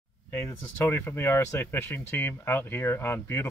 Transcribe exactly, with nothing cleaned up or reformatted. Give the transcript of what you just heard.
Hey, this is Tony from the R S A Fishing Team out here on beautiful